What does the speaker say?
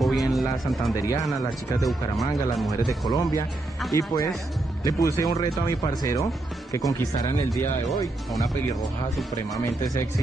Bien las santanderianas, las chicas de Bucaramanga, las mujeres de Colombia. Y pues le puse un reto a mi parcero que conquistara en el día de hoy a una pelirroja supremamente sexy.